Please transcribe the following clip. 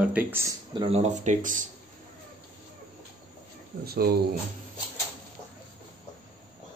Text, there are a lot of text. So.